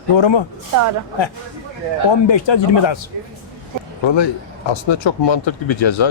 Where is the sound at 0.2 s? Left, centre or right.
Left.